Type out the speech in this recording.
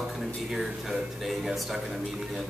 Couldn't be here today. He got stuck in a meeting in